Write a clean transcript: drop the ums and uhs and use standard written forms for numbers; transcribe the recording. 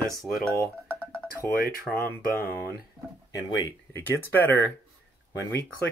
This little toy trombone. And wait, it gets better. When we click